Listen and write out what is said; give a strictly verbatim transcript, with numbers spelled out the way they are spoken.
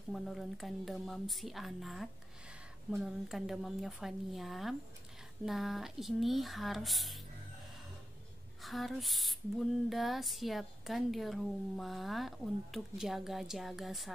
Menurunkan demam si anak, menurunkan demamnya Vania. Nah, ini harus harus Bunda siapkan di rumah untuk jaga-jaga.